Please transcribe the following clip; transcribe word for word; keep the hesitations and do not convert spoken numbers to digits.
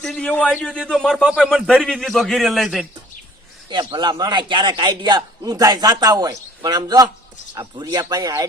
એવો આઈડિયો દીધો, મારા બાપાએ મને ધરવી દીધો ઘેરે લઈ જઈને. એ ભલા માણા, ક્યારેક આઈડિયા ઊંધાઈ જાતા હોય, પણ આમ જો આ ભૂરિયા પાસે.